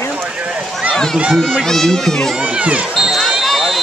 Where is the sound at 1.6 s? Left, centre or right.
Centre.